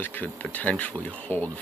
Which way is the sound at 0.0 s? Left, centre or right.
Left.